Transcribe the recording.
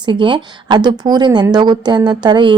ಅದು ಪೂರಿ ನೆಂದೋಗುತ್ತೆ ಅನ್ನೋ ಥರ.